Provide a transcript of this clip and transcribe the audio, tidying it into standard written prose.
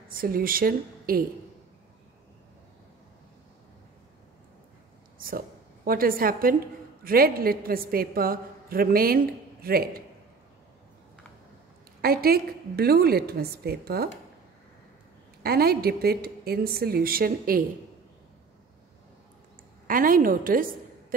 Solution A. So, what has happened? Red litmus paper remained red. I take blue litmus paper and I dip it in solution A. And I notice